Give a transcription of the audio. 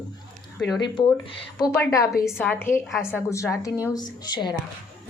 Bureau report, પોપટ ડાભી સાથે આશા Gujarati news, Shehera.